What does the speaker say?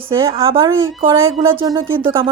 আবার এই কড়াইগুলোর জন্য কিন্তু আমার।